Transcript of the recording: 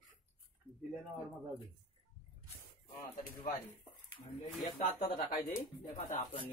दिल्या ना वरमा जाऊ दे. हा, तरी बी भारी. एक आता टाकायचे, एक आता आपला.